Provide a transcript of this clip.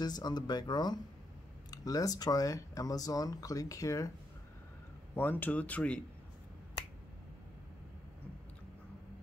Is on the background. Let's try Amazon. Click here. 1 2 3.